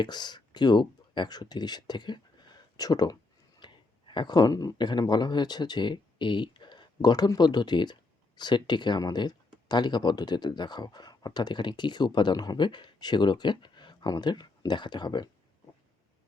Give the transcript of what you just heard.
X cube 130-এর থেকে ছোট। এখন এখানে বলা হয়েছে যে এই গঠন পদ্ধতির সেটটিকে আমাদের তালিকা পদ্ধতিতে দেখাও, অর্থাৎ এখানে কী কী উপাদান হবে সেগুলোকে আমাদের দেখাতে হবে।